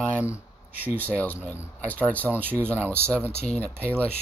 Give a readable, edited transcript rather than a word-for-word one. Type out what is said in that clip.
Shoe salesman. I started selling shoes when I was 17 at Payless.